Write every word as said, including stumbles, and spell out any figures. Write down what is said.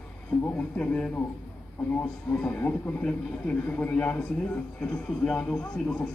Riba un tereno pa nos, nos ta hopi kontentu ku tende ku boneriano asina, e ta studiando filosofia.